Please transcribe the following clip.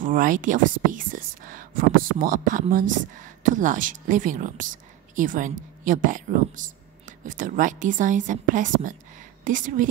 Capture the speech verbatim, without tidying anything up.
Variety of spaces, from small apartments to large living rooms, even your bedrooms. With the right designs and placement, this really